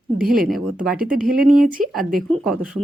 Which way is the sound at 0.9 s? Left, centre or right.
Right.